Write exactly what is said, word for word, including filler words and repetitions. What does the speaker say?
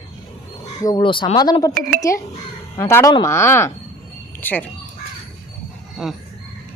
எவ்வளோ சமாதானப்படுத்துறது பத்தியா? நான் தடவணுமா? சரி. ம்.